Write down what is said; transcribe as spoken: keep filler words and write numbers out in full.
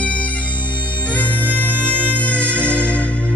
(no speech)